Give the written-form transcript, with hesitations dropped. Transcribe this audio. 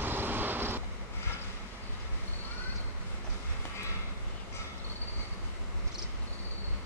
(no speech)